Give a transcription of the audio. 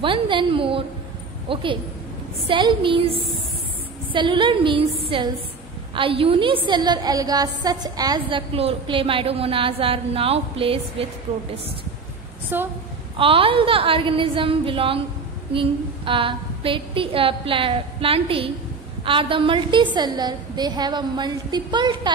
One then more. Okay, cell means cellular means cells. A unicellular alga such as the Chlamydomonas are now placed with protists. So all the organism belonging plantae are the multicellular. They have a multiple